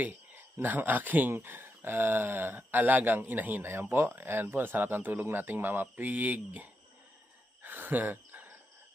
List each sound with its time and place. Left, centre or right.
0.0 s cricket: right
0.6 s speech: right
7.6 s cricket: right